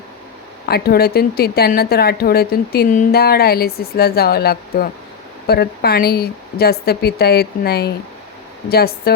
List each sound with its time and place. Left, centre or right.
0.7 s a woman's voice: left